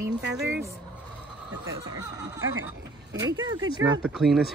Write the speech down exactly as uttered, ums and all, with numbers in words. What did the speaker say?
Feathers, but those are fun. Okay, there you go, good girl. It's not the cleanest.